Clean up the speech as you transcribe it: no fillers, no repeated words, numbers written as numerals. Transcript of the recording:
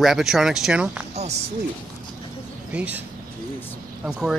Rapatronics channel. Oh, sweet. Peace. Peace. I'm Corey.